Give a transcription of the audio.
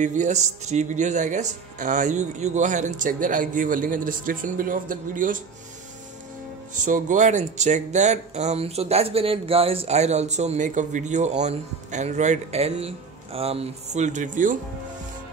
Previous three videos, I guess. You go ahead and check that. I'll give a link in the description below of that videos, so go ahead and check that. So that's been it, guys. I'll also make a video on Android L full review.